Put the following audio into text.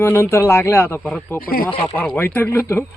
नंतर लागला आता परत पोपट मासा, फार वैतागलो तो.